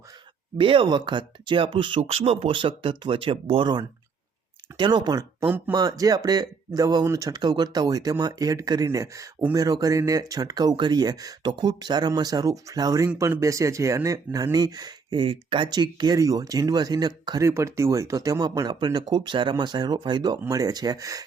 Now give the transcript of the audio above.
બે વખત જે આપણું સૂક્ષ્મ પોષક તત્વ છે બોરોન, તેનો પણ પંપમાં જે આપણે દવાઓનો છંટકાવ કરતા હોય તેમાં એડ કરીને, ઉમેરો કરીને છંટકાવ કરીએ તો ખૂબ સારામાં સારું ફ્લાવરિંગ પણ બેસે છે અને નાની કાચી કેરીઓ ઝીંડવા થઈને ખરી પડતી હોય તો તેમાં પણ આપણને ખૂબ સારામાં સારો ફાયદો મળે છે.